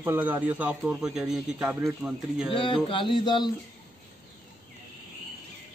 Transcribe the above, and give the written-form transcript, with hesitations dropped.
पर लगा रही है, साफ तौर पर कह रही है कि कैबिनेट मंत्री है जो अकाली दल।